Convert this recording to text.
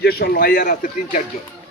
নিজস্ব লয়ার আছে 3-4 জন।